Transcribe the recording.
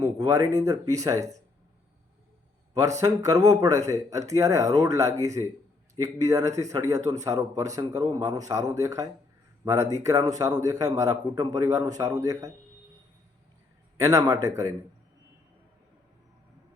મોંઘવારીની અંદર પીસાય છે, પ્રસંગ કરવો પડે છે. અત્યારે હરોળ લાગી છે, એકબીજાનાથી સળિયાતો સારો પ્રસંગ કરવો, મારું સારું દેખાય, મારા દીકરાનું સારું દેખાય, મારા કુટુંબ પરિવારનું સારું દેખાય, એના માટે કરીને.